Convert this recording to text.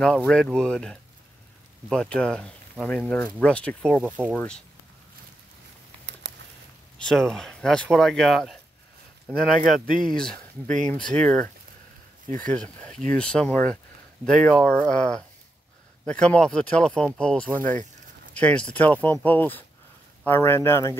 Not redwood, but I mean, they're rustic 4x4s. So that's what I got. And then I got these beams here you could use somewhere. They come off the telephone poles when they changed the telephone poles. I ran down and